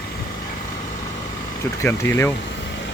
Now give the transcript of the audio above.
ชุดเคลื่อนที่เร็ว